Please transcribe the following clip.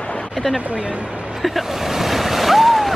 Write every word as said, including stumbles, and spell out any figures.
Ito na po yun.